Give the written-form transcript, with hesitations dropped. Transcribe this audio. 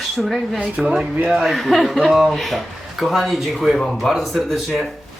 Szczurek w jajku. Szczurek w jajku, wiadomka. Kochani, dziękuję Wam bardzo serdecznie.